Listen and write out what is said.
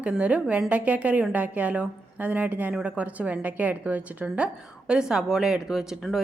ഇന്നൊരു വെണ്ടയ്ക്ക കറി ഉണ്ടാക്കിയാലോ? അതിനായിട്ട് ഞാനിവിടെ കുറച്ച് വെണ്ടയ്ക്ക എടുത്തു വെച്ചിട്ടുണ്ട്, ഒരു സബോള എടുത്തു വെച്ചിട്ടുണ്ട്.